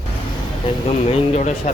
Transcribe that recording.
একদম মেইন রোডের সাথে।